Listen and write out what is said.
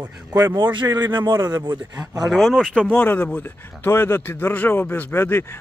Koje može ili ne mora da bude. Ali ono što mora da bude, to je da ti država obezbedi.